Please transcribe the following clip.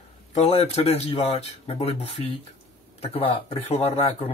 Tohle je předehřívač, neboli bufík, taková rychlovarná konvice.